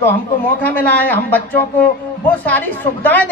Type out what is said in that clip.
तो हमको मौका मिला है, हम बच्चों को वो सारी सुविधाएं।